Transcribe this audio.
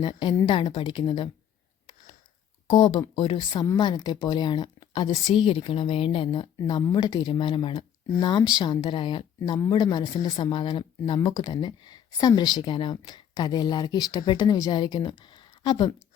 എന്താണ് പഠിക്കുന്നത്? കോപം ഒരു സമ്മാനത്തെ പോലെയാണ്. അത് സ്വീകരിക്കണോ വേണ്ട എന്ന് നമ്മുടെ തീരുമാനമാണ്. നാം ശാന്തരായാൽ നമ്മുടെ മനസ്സിന്റെ സമാധാനം നമുക്ക് തന്നെ സംരക്ഷിക്കാനാവും. കഥ എല്ലാവർക്കും ഇഷ്ടപ്പെട്ടെന്ന് വിചാരിക്കുന്നു. അപ്പം.